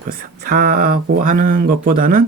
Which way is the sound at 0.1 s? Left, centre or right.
Right.